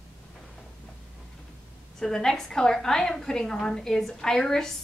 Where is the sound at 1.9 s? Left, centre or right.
Centre.